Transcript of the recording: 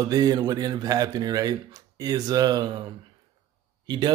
Then what ended up happening, right, is he does.